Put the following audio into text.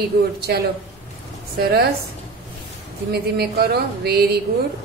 Good. ચાલો, સરસ, ધીમે ધીમે કરો. Very good.